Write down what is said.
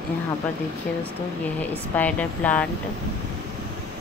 यहाँ पर देखिए दोस्तों, ये है स्पाइडर प्लांट।